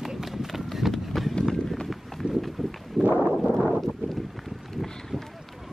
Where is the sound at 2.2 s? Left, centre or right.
Right.